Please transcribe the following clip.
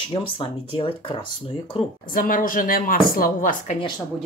Начнем с вами делать красную икру. Замороженное масло у вас, конечно, будет.